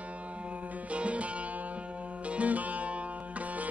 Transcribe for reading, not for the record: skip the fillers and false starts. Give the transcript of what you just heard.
(no speech)